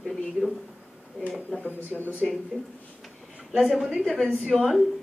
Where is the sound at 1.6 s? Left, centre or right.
Left.